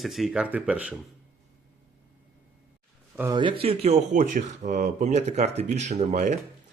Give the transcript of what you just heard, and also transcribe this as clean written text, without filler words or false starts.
Цієї карти першим. Як тільки охочих поміняти карти більше немає,